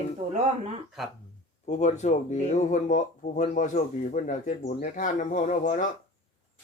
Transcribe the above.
เป็นตัวรองเนาะ ครับ ผู้เพิ่นโชคดีหรือผู้เพิ่นบ่โชคดีเพิ่นอยากเฮ็ดบุญเฮ็ดทานนำเฮาเนาะพ่อเนาะ